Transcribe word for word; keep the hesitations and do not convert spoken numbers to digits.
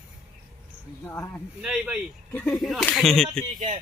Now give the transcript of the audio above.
नहीं भाई, ठीक है।